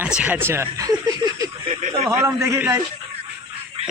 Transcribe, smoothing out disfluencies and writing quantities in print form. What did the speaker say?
আচ্ছা আচ্ছা। তো ভাবলাম দেখে যাই।